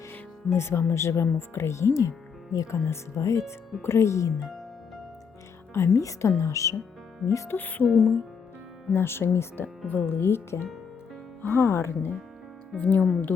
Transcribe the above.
Ми з вами живемо в країні, яка називається Україна. А місто наше місто Суми. Наше місто велике, гарне, в ньому дуже.